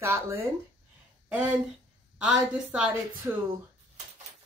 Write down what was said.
Scotland, and I decided to